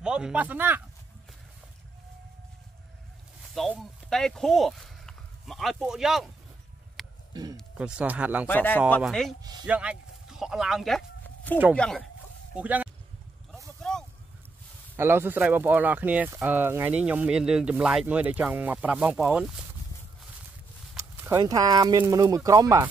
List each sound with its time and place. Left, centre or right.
0.0 s speech: centre
3.5 s speech: centre
7.0 s a sound: centre
7.5 s speech: centre
8.5 s speech: centre
9.4 s speech: centre
9.7 s speech: centre
15.0 s speech: centre
20.9 s speech: centre